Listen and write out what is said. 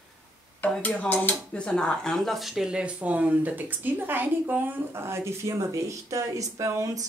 Wir sind auch Anlaufstelle von der Textilreinigung. Die Firma Wächter ist bei uns.